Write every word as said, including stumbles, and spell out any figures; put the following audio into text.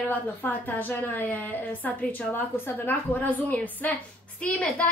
Vjerovatno fata, žena je, sad priča ovako, sad onako, razumijem sve. S time da